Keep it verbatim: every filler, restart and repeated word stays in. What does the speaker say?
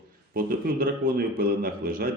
Потопив дракони, у пеленах лежать.